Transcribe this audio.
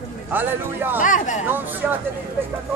Alleluia. Non siate dei peccatori.